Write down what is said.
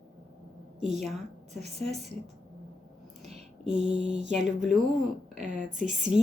І я — це Всесвіт. І я люблю цей світ.